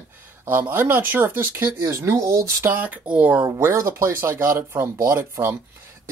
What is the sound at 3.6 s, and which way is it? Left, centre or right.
Speech, right.